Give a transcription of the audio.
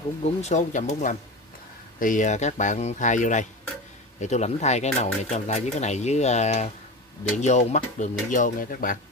Gúng số 145 thì các bạn thay vô đây. Thì tôi lãnh thay cái nồi này cho người ta với cái này với điện vô, mất đường điện vô nha các bạn.